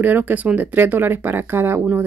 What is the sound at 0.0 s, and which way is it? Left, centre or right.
Speech, right.